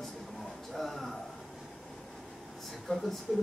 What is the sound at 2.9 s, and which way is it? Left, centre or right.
Speech, centre.